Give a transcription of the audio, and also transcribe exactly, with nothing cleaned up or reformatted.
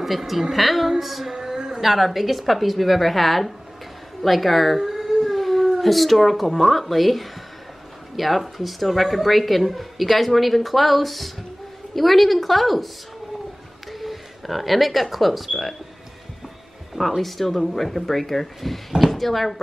fifteen pounds. Not our biggest puppies we've ever had, like our historical Motley. Yep, he's still record breaking. You guys weren't even close. You weren't even close. Uh, Emmett got close, but Motley's still the record breaker. He's still our